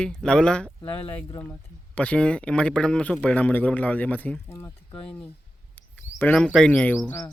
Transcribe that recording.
લાવેલા? લાવેલા એગ્રોમાંથી. પછી એમાંથી પરિણામ શું પરિણામ મળ્યું? બરોબર, લાવેલા એમાંથી? એમાંથી કંઈ નહીં. પરિણામ કંઈ નહીં આવ્યું? હા.